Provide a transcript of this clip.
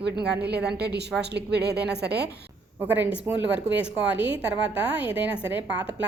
Liquid కానీ లేదంటే dish wash liquid ఏదైనా సరే ఒక 2 స్పూన్ల వరకు వేసుకోవాలి. తర్వాత ఏదైనా సరే పాత